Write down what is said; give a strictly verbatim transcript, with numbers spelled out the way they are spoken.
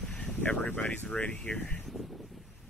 Everybody's ready here.